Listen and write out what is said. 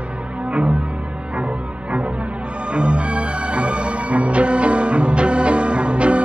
(no speech)